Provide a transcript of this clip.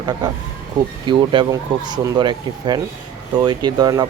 টাকা। খুব কিউট এবং খুব সুন্দর একটি ফ্যান। তো এটি ধরেন।